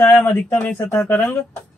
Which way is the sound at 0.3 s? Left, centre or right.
Left.